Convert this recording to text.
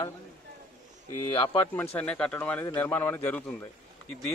ఈ అపార్ట్మెంట్స్ అన్నీ కట్టడం అనేది నిర్మాణం అనేది జరుగుతుంది.